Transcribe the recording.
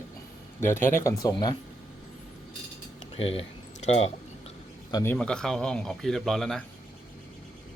เดี๋ยว test ให้ก่อนส่งนะ โอเค ก็ ตอนนี้มันก็เข้าห้องของพี่เรียบร้อยแล้วนะ